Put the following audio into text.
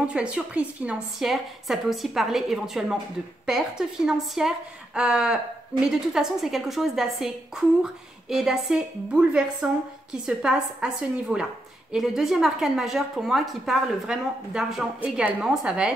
Éventuelle surprise financière, ça peut aussi parler éventuellement de perte financière, mais de toute façon, c'est quelque chose d'assez court et d'assez bouleversant qui se passe à ce niveau-là. Et le deuxième arcane majeur pour moi qui parle vraiment d'argent également, ça va être